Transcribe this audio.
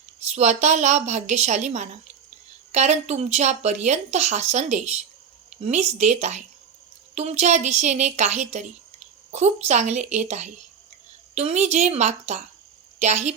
स्वतःला भाग्यशाली माना, कारण तुमच्यापर्यंत हा संदेश मीच देत आहे. तुमच्या दिशेने काहीतरी खूप चांगले येत आहे. तुम्ही जे मागता त्याही.